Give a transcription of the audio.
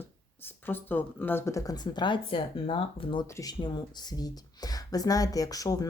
Просто у нас буде концентрація на внутрішньому світі. Ви знаєте, якщо в